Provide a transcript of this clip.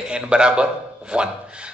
N બરાબર 1.